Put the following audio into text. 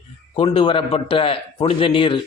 கொண்டு வரப்பட்ட புனித நீர்.